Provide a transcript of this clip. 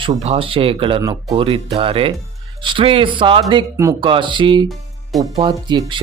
ಶುಭಾಶಯಗಳನ್ನು ಕೋರಿದ್ದಾರೆ. ಶ್ರೀ ಸಾದಿಕ್ ಮುಕಾಶಿ, ಉಪಾಧ್ಯಕ್ಷ.